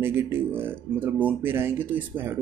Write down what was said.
Negative मतलब lone pair आएंगे तो इस पर।